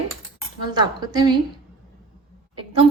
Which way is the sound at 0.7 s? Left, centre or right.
Centre.